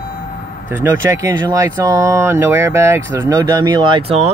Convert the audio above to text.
There's no check engine lights on, no airbags, there's no dummy lights on.